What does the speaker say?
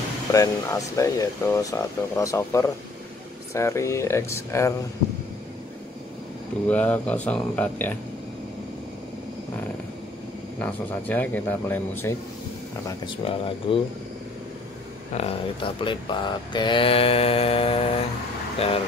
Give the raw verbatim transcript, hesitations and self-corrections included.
Brand Ashley, yaitu satu crossover seri X R dua nol empat ya. Nah, langsung saja kita play musik, nah, pakai sebuah lagu. Nah, kita play pakai.